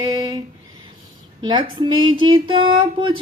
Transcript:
લક્ષ્મીજી તો.